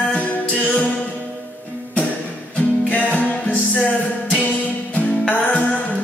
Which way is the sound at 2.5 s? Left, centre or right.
Left.